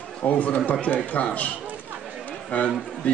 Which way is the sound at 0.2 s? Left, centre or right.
Left.